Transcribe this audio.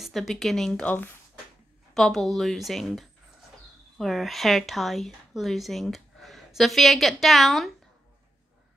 It's the beginning of bubble losing or hair tie losing. Sophia, get down.